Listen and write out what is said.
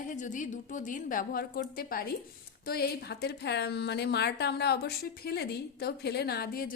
যদি দুটো দিন ব্যবহার করতে পারি, তো এই ভাতের মানে মারটা আমরা অবশ্যই ফেলে দিই, তো ফেলে না দিয়ে।